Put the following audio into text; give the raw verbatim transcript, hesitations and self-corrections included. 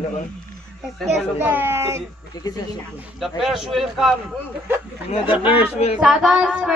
Excuse. The first will come. The first will Satan's.